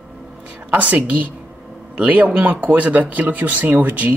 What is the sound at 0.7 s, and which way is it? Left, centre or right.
Speech, right.